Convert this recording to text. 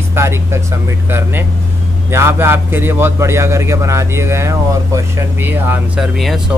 तारीख तक सबमिट करने। यहाँ पे आपके लिए बहुत बढ़िया करके बना दिए गए हैं और क्वेश्चन भी आंसर भी हैं। सो।